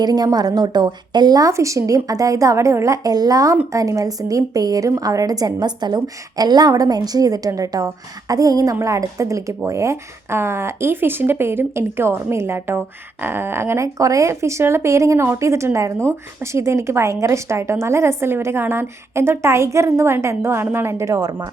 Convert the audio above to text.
പേര് ഞാൻ മറന്നു കേട്ടോ. എല്ലാ ഫിഷിന്റെയും, അതായത് അവിടെയുള്ള എല്ലാ അനിമൽസിന്റെയും പേരും അവരുടെ ജന്മസ്ഥലവും എല്ലാം അവിടെ മെൻഷൻ ചെയ്തിട്ടുണ്ട് കേട്ടോ. അത് കഴിഞ്ഞ് നമ്മൾ അടുത്തതിലേക്ക് പോയേ. ഈ ഫിഷിന്റെ പേരും എനിക്ക് ഓർമ്മയില്ല കേട്ടോ. അങ്ങനെ കുറേ ഫിഷുകളുടെ പേര് ഞാൻ നോട്ട് ചെയ്തിട്ടുണ്ടായിരുന്നു. പക്ഷേ ഇതെനിക്ക് ഭയങ്കര ഇഷ്ടമായിട്ടോ. നല്ല രസമല്ലേ ഇവരെ കാണാൻ. എന്തോ ടൈഗർ എന്ന് പറഞ്ഞിട്ട് എന്തോ ആണെന്നാണ് എന്റെ ഒരു ഓർമ്മ.